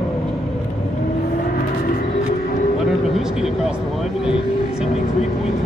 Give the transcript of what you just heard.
Leonard Mahuski across the line with a 73.3.